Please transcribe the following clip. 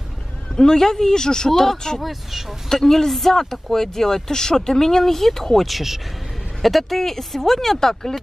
Ну, я вижу, что Плохо торчит. Высушил. Да нельзя такое делать. Ты что, ты менингит хочешь? Это ты сегодня так или